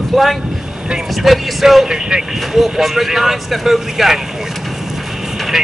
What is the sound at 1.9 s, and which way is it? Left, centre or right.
Speech, right.